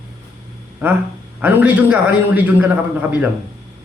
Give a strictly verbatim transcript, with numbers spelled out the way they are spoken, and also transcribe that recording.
Ha? Anong legion ka? Kaninong legion ka nakab- nakabilang?